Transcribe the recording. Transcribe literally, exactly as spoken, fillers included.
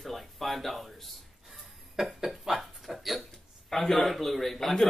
For like five dollars. Five. Yep. Five dollar Blu-ray. Black I'm gonna.